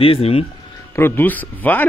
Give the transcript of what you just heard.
Nenhum. Produz várias.